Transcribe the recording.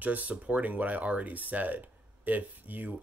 Just supporting what I already said. If you